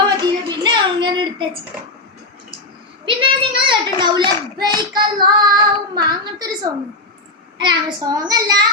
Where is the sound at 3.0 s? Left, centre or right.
Centre.